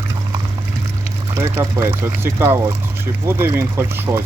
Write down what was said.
Це капець. От цікаво, чи буде він хоч щось.